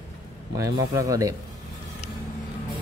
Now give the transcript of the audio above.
Máy móc rất là đẹp.